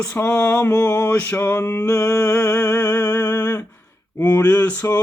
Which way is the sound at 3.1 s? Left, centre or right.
Left.